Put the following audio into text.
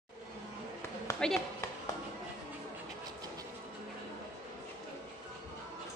おいで。